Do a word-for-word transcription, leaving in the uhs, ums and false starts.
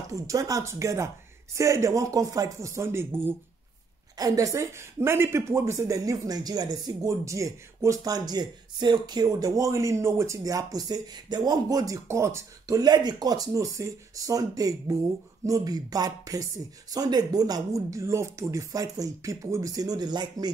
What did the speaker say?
To join hand together, say they wan come fight for Sunday Igboho. And they say many people will be say they leave Nigeria, they see go there, go stand there, say okay, oh, they won't really know what they happen. Say they won't go the court to let the court know say Sunday Igboho no be bad person. Sunday Igboho na would love to dey fight for him people wey be say no they like me.